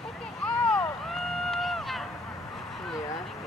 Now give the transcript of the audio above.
Yeah.